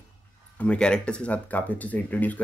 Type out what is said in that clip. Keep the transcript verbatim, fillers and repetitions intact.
हमें कैरेक्टर्स के साथ काफ़ी अच्छे से इंट्रोड्यूस।